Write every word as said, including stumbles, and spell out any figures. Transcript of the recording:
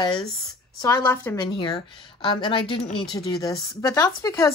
So I left him in here, um, and I didn't need to do this, but that's because